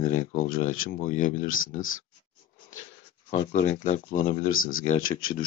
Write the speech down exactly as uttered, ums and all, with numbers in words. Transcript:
Renk olacağı için boyayabilirsiniz. Farklı renkler kullanabilirsiniz. Gerçekçi.